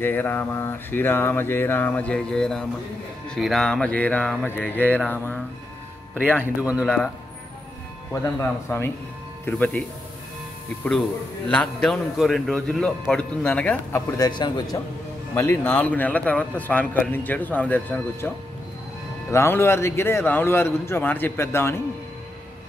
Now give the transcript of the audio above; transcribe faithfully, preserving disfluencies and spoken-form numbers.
జయ రామ శ్రీరామ జయ రామ జయ జయ రామ శ్రీరామ జయ రామ జయ జయ రామ. ప్రియా హిందూ బంధువులారా, కోదండరామస్వామి తిరుపతి ఇప్పుడు లాక్డౌన్ ఇంకో రెండు రోజుల్లో పడుతుందనగా అప్పుడు దర్శనానికి వచ్చాం. మళ్ళీ నాలుగు నెలల తర్వాత స్వామి కరుణించాడు, స్వామి దర్శనానికి వచ్చాం. రాముల వారి దగ్గరే రాముల వారి గురించి ఒక మాట చెప్పేద్దామని.